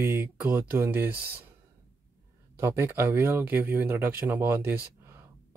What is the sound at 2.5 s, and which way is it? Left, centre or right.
Speech, centre.